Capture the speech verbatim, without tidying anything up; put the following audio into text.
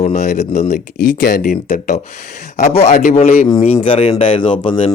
ഊണായിരുന്നു ഈ ക്യാൻറ്റീനത്തെ കേട്ടോ. അപ്പോൾ അടിപൊളി മീൻ കറി ഉണ്ടായിരുന്നു. ഒപ്പം തന്നെ.